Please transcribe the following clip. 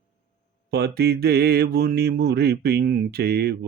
పతిదేవుని మురిపించే.